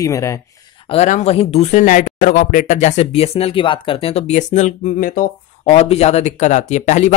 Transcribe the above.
में रहें। अगर हम वहीं दूसरे नेटवर्क ऑपरेटर जैसे BSNL की बात करते हैं तो BSNL में तो और भी ज़्यादा दिक्कत आती है। पहली बात।